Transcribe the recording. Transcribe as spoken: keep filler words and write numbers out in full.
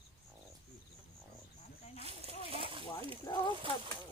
หวานอีกแล้วครับ